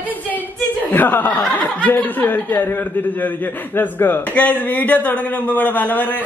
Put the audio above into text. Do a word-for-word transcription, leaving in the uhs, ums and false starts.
Judge ചോദിക്കും, അരിപ്പെടുത്തിട്ട് ചോദിക്കും. Let's go guys. Video തുടങ്ങുന്ന മുമ്പ് ഇവിടെ പലവരെ.